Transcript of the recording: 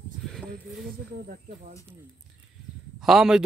मजदूर को तो धक्के फालतू। हाँ, मजदूर।